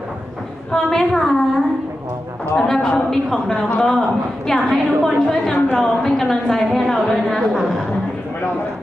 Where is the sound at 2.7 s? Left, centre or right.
Centre.